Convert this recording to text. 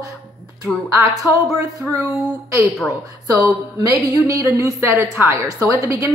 through October through April. So maybe you need a new set of tires. So at the beginning